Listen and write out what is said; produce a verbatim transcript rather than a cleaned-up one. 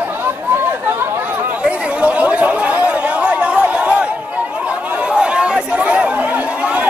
俾條路我走。讓開，讓開，讓開，讓開少少。